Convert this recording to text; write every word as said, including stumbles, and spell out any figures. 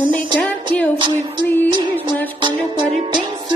Negar que eu fui feliz, mas quando eu paro e penso.